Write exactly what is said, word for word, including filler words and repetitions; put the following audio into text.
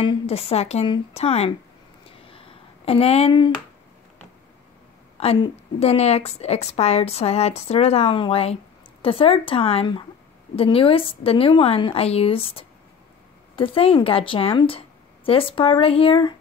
The second time. And then, and then it ex expired, so I had to throw that one away. The third time, the newest, the new one I used, the thing got jammed. This part right here.